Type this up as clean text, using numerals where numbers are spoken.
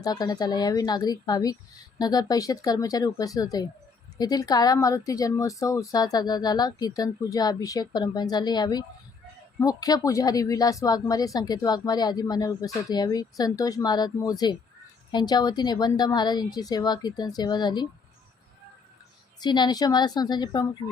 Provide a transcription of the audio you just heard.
करण्यात आला. यावेळी नागरिक, भाविक, नगर परिषद कर्मचारी उपस्थित होते. येथील काळा मारुती जन्मोत्सव उत्साहात साजरा झाला. कीर्तन, पूजा, अभिषेक परंपरा झाले. यावेळी मुख्य पुजारी विलास वाघमारे, संकेत वाघमारे आदी मान्यवर उपस्थित होते. यावेळी संतोष महाराज मोझे यांच्या वतीने बंद महाराज यांची सेवा, कीर्तन सेवा झाली. श्री ज्ञानेश्वर महाराज संस्थानचे प्रमुख.